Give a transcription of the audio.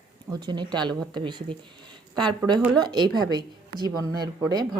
ওর জন্য একটু আলু ভর্তা বেশি দিই। তারপরে হলো এইভাবেই জীবনের উপরে।